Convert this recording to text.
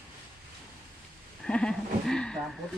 ตาม